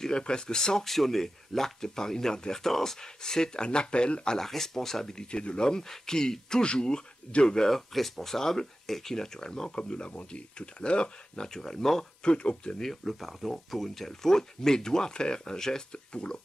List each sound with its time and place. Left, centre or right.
0.0 s speech: left
4.4 s speech: centre
5.1 s speech: left
7.7 s speech: centre; by 11.4 s left
11.4 s speech: centre
12.2 s speech: left
12.8 s speech: centre; by 16.3 s left